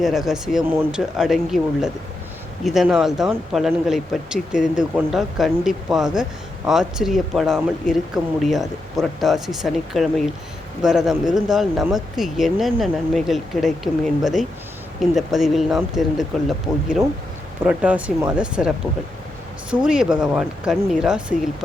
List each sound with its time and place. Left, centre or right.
0.0 s speech: centre
19.7 s speech: centre